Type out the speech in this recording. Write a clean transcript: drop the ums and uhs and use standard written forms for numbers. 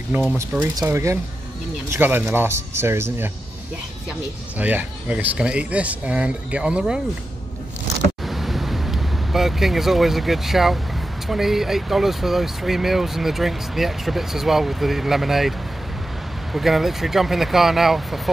Enormous burrito again. Yum, yum. You got that in the last series, didn't you? Yeah, it's yummy. So yeah, we're just going to eat this and get on the road. Burger King is always a good shout. $28 for those three meals and the drinks and the extra bits as well with the lemonade. We're going to literally jump in the car now for